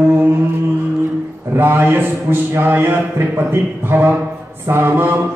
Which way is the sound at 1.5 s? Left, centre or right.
Right.